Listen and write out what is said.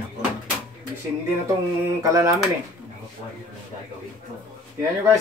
Isindi na tong kala namin eh. Tingnan nyo guys.